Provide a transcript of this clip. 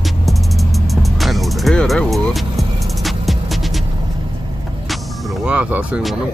I know what the hell that was. Been a while since I seen one of them.